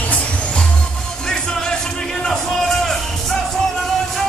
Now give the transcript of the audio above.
Links und rechts und wir gehen nach vorne! Nach vorne, Leute!